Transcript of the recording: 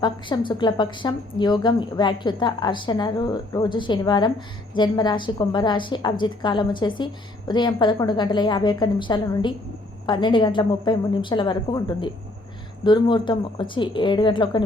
పక్షం శుక్లపక్షం, యోగం వ్యాఖ్యుత, అర్చన రోజు శనివారం, జన్మరాశి కుంభరాశి, అభిజిత్ కాలం వచ్చేసి ఉదయం 11:51 నుండి 12:33 వరకు ఉంటుంది. దుర్ముహూర్తం వచ్చి 7:01.